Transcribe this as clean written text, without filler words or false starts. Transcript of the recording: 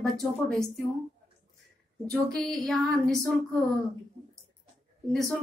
बच्चों को भेजती हूँ, जो कि यहाँ निःशुल्क।